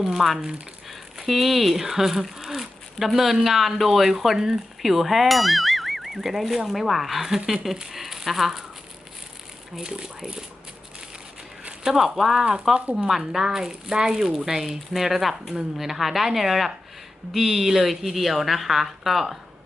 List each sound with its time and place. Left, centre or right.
0.0 s a woman's voice: centre
9.7 s speech: centre
11.8 s speech: centre
12.0 s a woman's voice: centre
13.4 s a woman's voice: centre